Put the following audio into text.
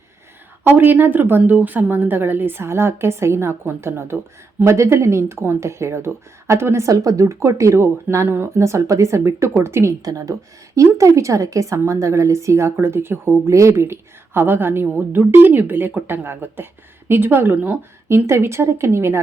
ಅವ್ರು ಏನಾದರೂ ಬಂದು ಸಂಬಂಧಗಳಲ್ಲಿ ಸಾಲಕ್ಕೆ ಸೈನ್ ಹಾಕು ಅಂತನ್ನೋದು, ಮಧ್ಯದಲ್ಲಿ ನಿಂತ್ಕೊ ಅಂತ ಹೇಳೋದು, ಅಥವಾ ನಾನು ಸ್ವಲ್ಪ ದುಡ್ಡು ಕೊಟ್ಟಿರು, ನಾನು ಇನ್ನು ಸ್ವಲ್ಪ ದಿವಸ ಬಿಟ್ಟು ಕೊಡ್ತೀನಿ ಅಂತನ್ನೋದು, ಇಂಥ ವಿಚಾರಕ್ಕೆ ಸಂಬಂಧಗಳಲ್ಲಿ ಸಿಗಾಕೊಳ್ಳೋದಕ್ಕೆ ಹೋಗಲೇಬೇಡಿ. ಆವಾಗ ನೀವು ದುಡ್ಡಿಗೆ ನೀವು ಬೆಲೆ ಕೊಟ್ಟಂಗಾಗುತ್ತೆ. ನಿಜವಾಗ್ಲೂ ಇಂಥ ವಿಚಾರಕ್ಕೆ ನೀವೇನಾದರೂ.